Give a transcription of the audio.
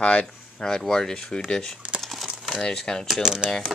Hide water dish, food dish, and they just kind of chill in there.